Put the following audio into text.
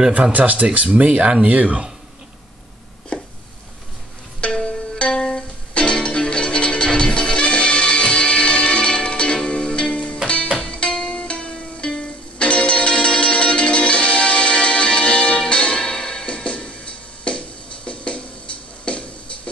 Brilliant Fantastics, Me and You.